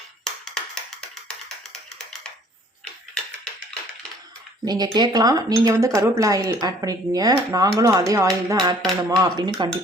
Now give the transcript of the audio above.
நீங்கள் கேட்கலாம், நீங்கள் வந்து கருவேப்பிலை ஆயில் ஆட் பண்ணியிருக்கீங்க, நாங்களும் அதே ஆயில் தான் ஆட் பண்ணணுமா அப்படின்னு கண்டிப்பாக.